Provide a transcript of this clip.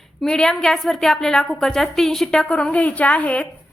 Medium गॅसवरती आपल्याला कुकरच्या 3 शिट्ट्या करून घ्यायच्या आहेत.